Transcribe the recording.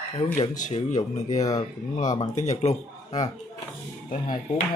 Cái hướng dẫn sử dụng này kia cũng là bằng tiếng Nhật luôn ha, tới hai cuốn ha.